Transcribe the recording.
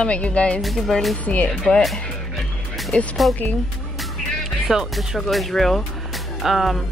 You guys, you can barely see it, but it's poking. So the struggle is real.